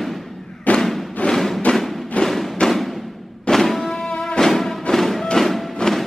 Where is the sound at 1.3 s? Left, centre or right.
Centre.